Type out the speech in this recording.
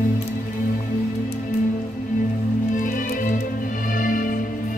(no speech)